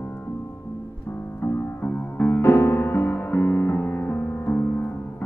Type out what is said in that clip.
(no speech)